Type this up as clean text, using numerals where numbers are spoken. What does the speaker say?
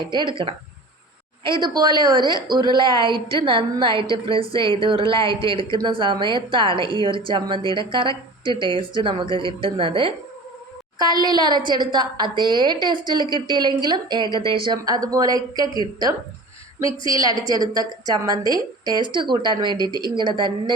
എടുക്കണം. ഇതുപോലെ ഒരു ഉരുളയായിട്ട് നന്നായിട്ട് പ്രസ് ചെയ്ത് ഉരുളയായിട്ട് എടുക്കുന്ന സമയത്താണ് ഈ ഒരു ചമ്മന്തിയുടെ കറക്റ്റ് ടേസ്റ്റ് നമുക്ക് കിട്ടുന്നത്. കല്ലിൽ അരച്ചെടുത്ത അതേ ടേസ്റ്റിൽ കിട്ടിയില്ലെങ്കിലും ഏകദേശം അതുപോലെയൊക്കെ കിട്ടും. മിക്സിയിൽ അടിച്ചെടുത്ത ചമ്മന്തി ടേസ്റ്റ് കൂട്ടാൻ വേണ്ടിയിട്ട് ഇങ്ങനെ തന്നെ.